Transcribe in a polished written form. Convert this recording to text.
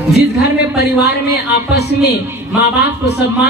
जिस घर में परिवार में आपस में माँ बाप को सम्मान।